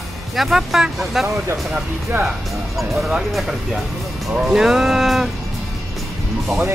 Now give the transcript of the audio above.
Nggak apa-apa. Saya jam 2:30. Baru lagi saya kerja. Oh. No. Pokoknya.